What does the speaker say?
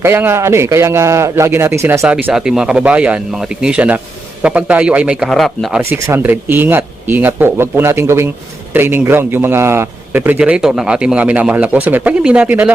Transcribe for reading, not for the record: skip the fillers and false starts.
Kaya nga lagi nating sinasabi sa ating mga kababayan, mga technician na kapag tayo ay may kaharap na R600, ingat, ingat po. Wag po natin gawing training ground yung mga refrigerator ng ating mga minamahal na customer. Pag hindi natin alam